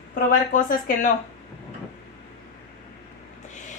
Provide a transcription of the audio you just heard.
Probar cosas que no.